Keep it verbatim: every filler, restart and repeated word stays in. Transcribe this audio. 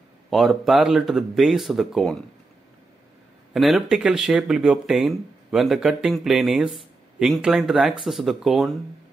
or parallel to the base of the cone. An elliptical shape will be obtained when the cutting plane is inclined to the axis of the cone.